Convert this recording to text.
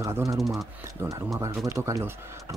Donnarumma, Donnarumma para Roberto Carlos.